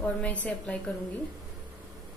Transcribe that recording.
और मैं इसे अप्लाई करूंगी।